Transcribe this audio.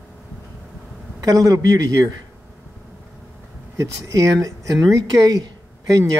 Got a little beauty here. It's an Enrique Pena.